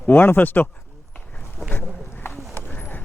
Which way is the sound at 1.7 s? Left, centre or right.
Left.